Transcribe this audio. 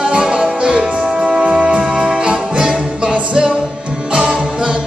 On my face. I pick myself up and